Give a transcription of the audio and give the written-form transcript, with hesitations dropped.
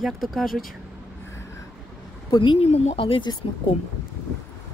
Як то кажуть, по мінімуму, але зі смаком.